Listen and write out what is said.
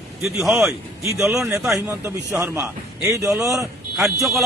যদি হয়, যি দলৰ নেতা হিমন্ত বিশ্ব শৰ্মা, এই দলৰ কাৰ্যকলাপ।